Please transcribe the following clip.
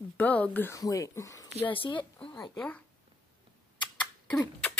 Bug. Wait, you guys see it? Right there. Come here.